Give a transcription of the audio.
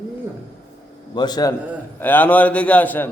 বসেন, এই আনোয়ারের দিকে আসেন।